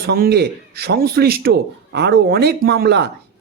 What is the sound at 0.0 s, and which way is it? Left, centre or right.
Speech, right.